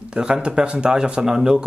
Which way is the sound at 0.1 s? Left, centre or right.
Right.